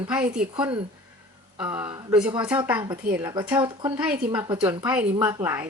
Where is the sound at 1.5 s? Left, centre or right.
Centre.